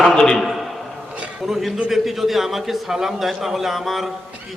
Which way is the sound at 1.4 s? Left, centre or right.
Centre.